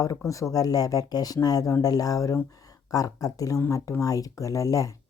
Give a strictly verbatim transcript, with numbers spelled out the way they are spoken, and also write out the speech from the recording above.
എല്ലാവർക്കും സുഖമല്ലേ? വെക്കേഷൻ ആയതുകൊണ്ട് എല്ലാവരും കറക്കത്തിലും മറ്റുമായിരിക്കുമല്ലോ അല്ലേ?